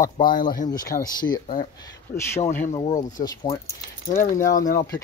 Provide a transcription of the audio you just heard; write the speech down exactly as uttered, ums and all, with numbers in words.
Walk by and let him just kind of see it, right? We're just showing him the world at this point. And then every now and then I'll pick